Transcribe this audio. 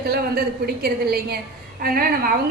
வந்து அது பிடிக்கிறது இல்லைங்க. அதனால் நம்ம அவங்க.